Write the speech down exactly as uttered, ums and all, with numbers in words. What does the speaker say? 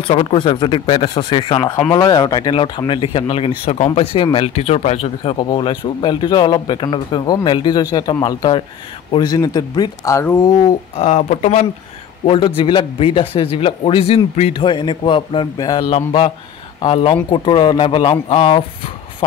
স্বাগত কৰিছোঁ এক্সটিক পেট এছ'চিয়েশ্যন অসমলৈ। আৰু টাইটেল আৰু থামনেল দেখি আপোনালোকে নিশ্চয় গম পাইছে, মেল্টিজৰ প্ৰাইজৰ বিষয়ে ক'ব ওলাইছোঁ। মেল্টিজৰ অলপ বেকগ্ৰাউণ্ডৰ বিষয়ে কওঁ। মেল্টিজ হৈছে এটা মাল্টাৰ অৰিজিনেটেড ব্ৰিড আৰু বৰ্তমান ৱৰ্ল্ডত যিবিলাক ব্ৰিড আছে, যিবিলাক অৰিজিন ব্ৰিড হয়, এনেকুৱা আপোনাৰ লম্বা লং কোটৰ নাইবা লং।